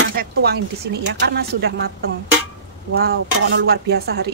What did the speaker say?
Saya tuangin di sini ya karena sudah mateng. Wow, pokoknya luar biasa hari.